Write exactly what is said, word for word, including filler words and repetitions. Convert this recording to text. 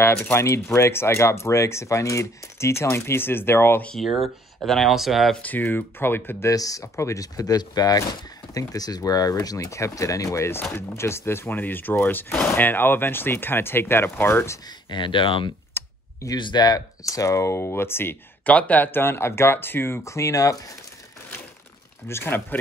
If I need bricks, I got bricks. If I need detailing pieces, they're all here. And then I also have to probably put this, I'll probably just put this back. I think this is where I originally kept it anyways, just this one of these drawers. And I'll eventually kind of take that apart and um, use that. So let's see. Got that done. I've got to clean up. I'm just kind of putting